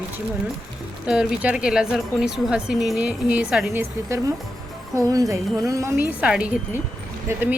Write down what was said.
म्हणून. तर विचार केला, जर कोणी सुहासिनीने ही साडी नेसली तर मग होऊन जाईल, म्हणून मग मी साडी घेतली. नाही तर मी.